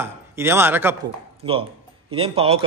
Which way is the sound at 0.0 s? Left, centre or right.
Centre.